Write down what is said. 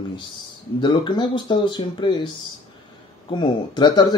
De lo que me ha gustado siempre es como tratar de